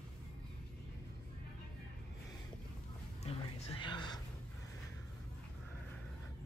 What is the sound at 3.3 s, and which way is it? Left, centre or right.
Speech, left.